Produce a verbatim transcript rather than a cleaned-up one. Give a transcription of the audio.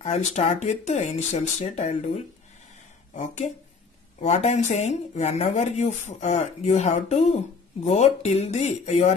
I'll start with the initial state. I'll do it. Okay. What I'm saying, whenever you uh, you have to go till the your